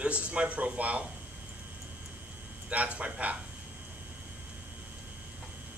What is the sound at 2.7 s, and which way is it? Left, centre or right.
Speech, right.